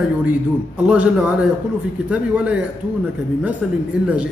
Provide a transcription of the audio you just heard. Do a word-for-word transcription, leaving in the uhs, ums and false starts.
يريدون. الله جل وعلا يقول في كتابه: ولا يأتونك بمثل إلا.